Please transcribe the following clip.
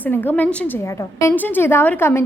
നിങ്ങൾക്ക് മെൻഷൻ ചെയ്യാം കേട്ടോ. മെൻഷൻ ചെയ്ത ആ ഒരു കമൻറ്റ്.